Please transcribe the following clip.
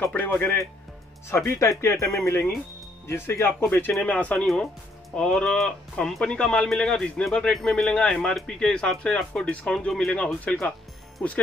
कपड़े वगैरह सभी टाइप की आइटमें मिलेंगी, जिससे कि आपको बेचने में आसानी हो। और कंपनी का माल मिलेगा, रीजनेबल रेट में मिलेगा। MRP के हिसाब से आपको डिस्काउंट जो मिलेगा होलसेल का, उसके।